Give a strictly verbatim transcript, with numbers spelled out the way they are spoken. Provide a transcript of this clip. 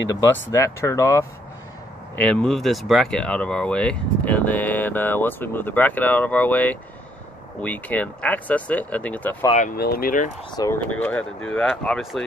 Need to bust that turd off and move this bracket out of our way. And then uh, once we move the bracket out of our way, we can access it. I think it's a five millimeter, so we're gonna go ahead and do that. Obviously,